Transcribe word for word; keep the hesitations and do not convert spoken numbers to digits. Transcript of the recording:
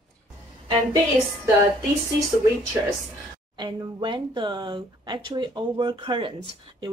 And this is the D C switches. And when the battery overcurrent, it